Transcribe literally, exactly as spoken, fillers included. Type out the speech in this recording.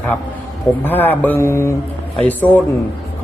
ครับ ผมพาเบิงไอโซน